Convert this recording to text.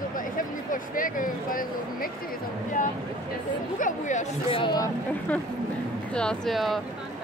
Ich habe mich voll schwer, weil er so mächtig ist. Ja, das ist Bugaboo ja schwerer. Krass, ja.